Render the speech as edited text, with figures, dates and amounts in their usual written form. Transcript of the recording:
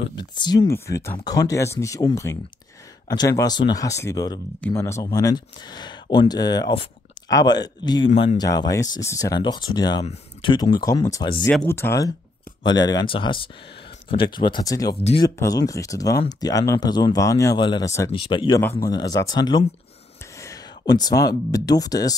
Beziehung geführt haben, konnte er sie nicht umbringen. Anscheinend war es so eine Hassliebe, oder wie man das auch mal nennt. Und aber wie man ja weiß, ist es ja dann doch zu der Tötung gekommen, und zwar sehr brutal, weil ja der ganze Hass von Jack the Ripper tatsächlich auf diese Person gerichtet war. Die anderen Personen waren ja, weil er das halt nicht bei ihr machen konnte, eine Ersatzhandlung. Und zwar bedurfte es